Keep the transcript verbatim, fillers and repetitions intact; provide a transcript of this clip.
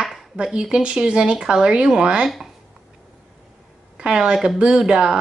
But you can choose any color you want. Kind of like a boo dog.